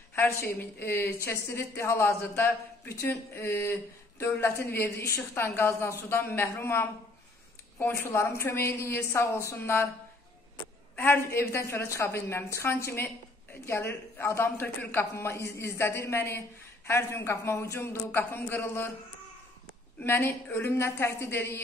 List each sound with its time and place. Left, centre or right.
0.1 s a man's voice: left
6.0 s a man's voice: left
11.1 s a man's voice: left
20.0 s a man's voice: left